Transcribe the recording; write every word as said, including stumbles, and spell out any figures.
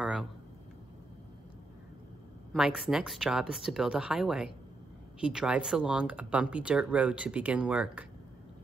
Mike's next job is to build a highway. He drives along a bumpy dirt road to begin work.